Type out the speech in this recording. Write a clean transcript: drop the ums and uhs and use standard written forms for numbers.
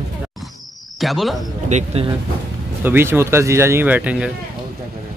क्या बोला? देखते हैं। तो बीच में उत्कर्ष जीजा जी बैठेंगे।